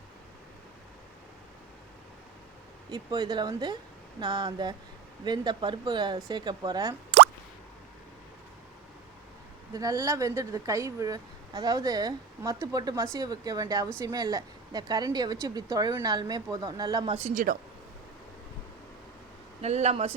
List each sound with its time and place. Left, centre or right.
2.9 s speech: centre
9.7 s speech: centre; by 17.6 s right
19.6 s speech: right